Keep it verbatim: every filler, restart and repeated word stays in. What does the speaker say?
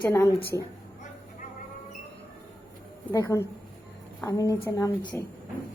নিচে নামছি, দেখুন আমি নিচে নামছি।